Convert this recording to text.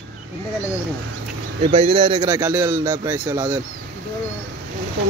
எந்த கல்லை கேட்குறீங்க? இப்போ இதில் இருக்கிற கல்லுகளோட ப்ரைஸ் அது? இது.